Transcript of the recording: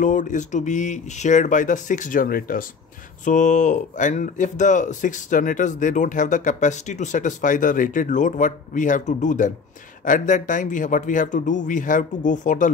Load is to be shared by the 6 generators. So, and if the 6 generators, they don't have the capacity to satisfy the rated load, what we have to do then? At that time, what we have to do, we have to go for the